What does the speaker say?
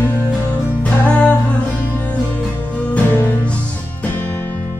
I knew.